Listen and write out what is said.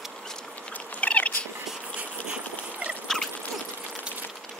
(no speech)